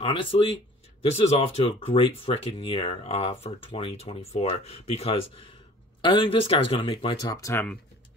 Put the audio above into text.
Honestly, this is off to a great freaking year for 2024 because I think this guy's going to make my top 10.